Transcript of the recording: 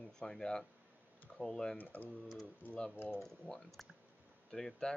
We'll find out. Colon level 1. Did I get that?